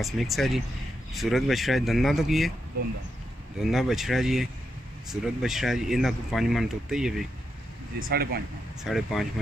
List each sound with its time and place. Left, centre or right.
0.0 s speech: centre
3.5 s speech: centre
8.0 s speech: right
8.8 s speech: centre